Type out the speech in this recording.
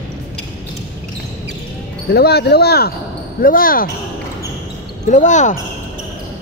Dalawa, dalawa. Dalawa. Dalawa.